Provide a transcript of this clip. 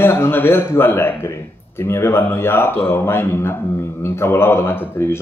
Non avere più Allegri, che mi aveva annoiato e ormai mi incavolavo davanti al televisore.